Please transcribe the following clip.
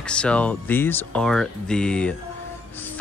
XL, these are the